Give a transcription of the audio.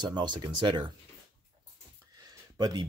Something else to consider. But the